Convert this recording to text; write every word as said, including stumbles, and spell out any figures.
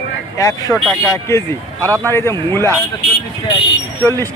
একশো টাকা কেজি। আর আপনার এই যে মূলা? চল্লিশ টাকা কেজি। চল্লিশ।